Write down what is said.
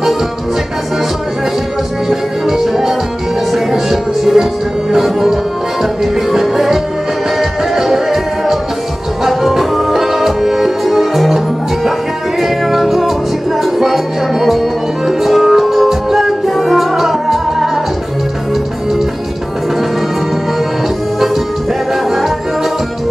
Sei que as canções já chegam sentimento do céu. Essa é a chance de mostrar o meu amor. Pra quem me entendeu. Alô, toque aí uma música, falo de amor. Toque agora. É da rádio.